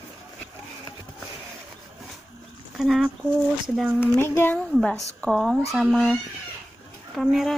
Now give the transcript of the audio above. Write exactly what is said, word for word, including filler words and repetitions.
Karena aku sedang megang baskom sama kamera.